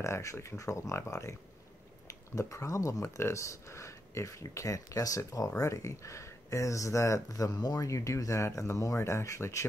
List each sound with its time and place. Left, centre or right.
0.0 s speech: left